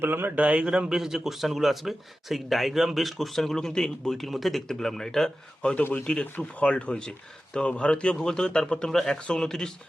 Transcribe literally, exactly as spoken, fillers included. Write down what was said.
পেলাম না। Diagram based যে কোশ্চেনগুলো আসবে, সেই ডায়াগ্রাম বেসড কোশ্চেনগুলো কিন্তু এই বইটির মধ্যে দেখতে পেলাম না। এটা হয়তো বইটির একটু ফল্ট হয়েছে। তো ভারতীয় ভূগোল থেকে তারপর তোমরা একশো উনত্রিশ।